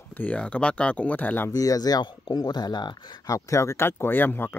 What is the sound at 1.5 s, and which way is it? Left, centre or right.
Speech, left.